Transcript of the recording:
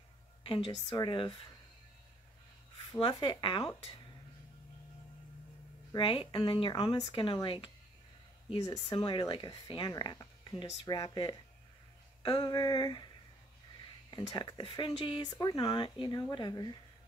And just sort of fluff it out, right? And then you're almost gonna like use it similar to like a fan wrap and just wrap it over and tuck the fringes or not, you know, whatever.